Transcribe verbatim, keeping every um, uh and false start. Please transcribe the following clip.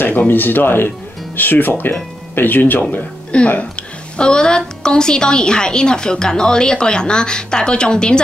成個面試都係舒服嘅，被尊重嘅，係啊。我覺得公司當然係 interview 緊我呢一個人啦，但係個重點就